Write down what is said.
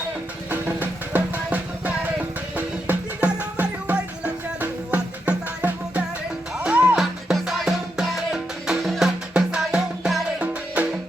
ఇంటి జాగా మరియు 5 లక్షలు ఆర్థిక సాయము గ్యారెంటీ. ఆర్థిక సాయం గ్యారెంటీ, ఆర్థిక సాయం గ్యారెంటీ.